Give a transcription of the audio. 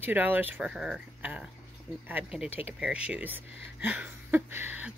$2 for her. I'm going to take a pair of shoes.